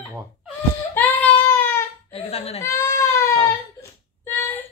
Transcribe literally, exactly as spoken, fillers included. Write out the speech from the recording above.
Rồi. Đây cái răng đây này. Sau.